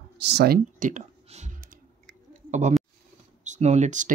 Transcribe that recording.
Sine theta. अब हम now let's.